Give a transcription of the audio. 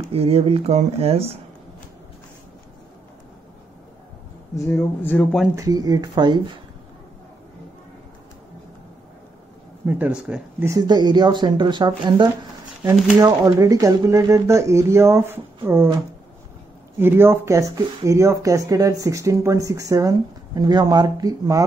Area will come as 0.385 meter square. This is the area of central shaft, and we have already calculated the area of cascade at 16.67, and we have marked